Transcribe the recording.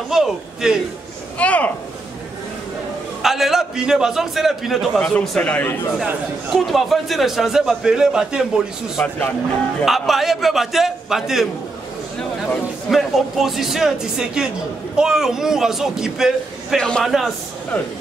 Yango te. Alela pine, bazongisela pine to bazongisela ye. Kutu bafandi na change, bapele batembo lisusu, abaye mpe bate batembo. Mais opposition ya Tshisekedi oyo Mour azokipe permanence.